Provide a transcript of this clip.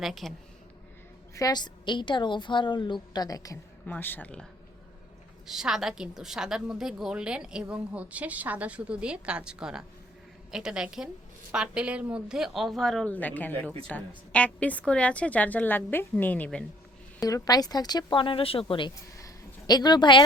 দেখেন ফিয়ার্স, এইটার ওভারঅল লুকটা দেখেন, মাশাআল্লাহ। সাদা কিন্তু, সাদার মধ্যে গোল্ডেন এবং হচ্ছে সাদা সুতো দিয়ে কাজ করা। এটা দেখেন পার্পেলের মধ্যে ওভারঅল দেখেন লুকটা, এক পিস করে আছে, যার যার লাগবে নিয়ে নেবেন। এগুলোর প্রাইস থাকছে 1500 করে। এগুলো ভাইয়া।